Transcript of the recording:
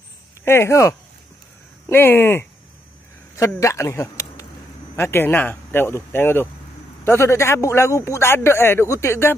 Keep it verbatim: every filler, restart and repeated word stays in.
Eh, ha. Ni. Sedap ni ha. Okey, nah, tengok tu, tengok tu. Tak usah duk cabut lah, rupuk tak ada eh, duk kutip gap.